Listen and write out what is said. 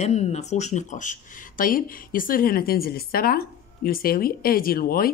ما فيهوش نقاش. طيب يصير هنا تنزل السبعة يساوي ادي ال y.